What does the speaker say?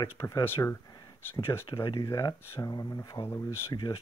Professor suggested I do that, so I'm going to follow his suggestion.